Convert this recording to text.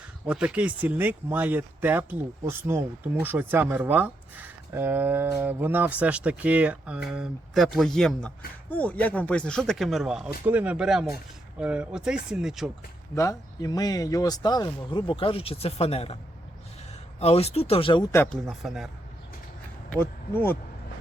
Отакий стільник має теплу основу, тому що ця мерва, вона все ж таки теплоємна. Ну, як вам поясню, що таке мерва? От коли ми беремо оцей стільничок, да, і ми його ставимо, грубо кажучи, це фанера. А ось тут вже утеплена фанера. От, ну, от.